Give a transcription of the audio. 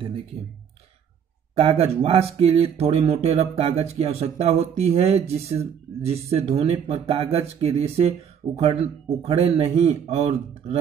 देखिए, कागज वाश के लिए थोड़े मोटे रफ कागज की आवश्यकता होती है, जिससे धोने पर कागज के रेशे उखड़े नहीं और।